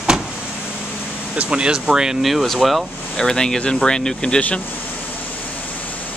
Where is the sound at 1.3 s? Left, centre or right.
Centre.